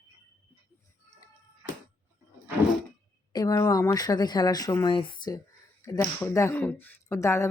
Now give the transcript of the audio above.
এবার ও আমার সাথে খেলার সময় এসছে। দেখো দেখো, ও দাদা।